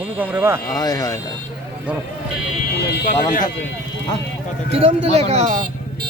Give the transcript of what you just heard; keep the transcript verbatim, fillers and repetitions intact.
খুবই কম রে বা। হায় হায় হায়, ধরো। কি দাম দিলে কা?